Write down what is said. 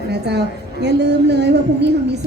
นะเจ้า อย่าลืมเลยว่าพรุ่งนี้เฮามี